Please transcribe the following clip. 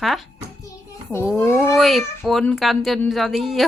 คะ โอ้ยปนกันจนตอนนี้เยอะ